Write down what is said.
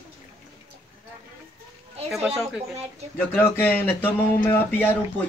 ¿Qué pasó, Kike? Yo creo que en el estómago me va a pillar un pollito.